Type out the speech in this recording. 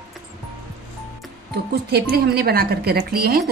तो कुछ थेपले हमने बना करके रख लिए हैं। तो